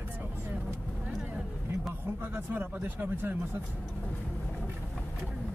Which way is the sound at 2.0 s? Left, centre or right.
Right.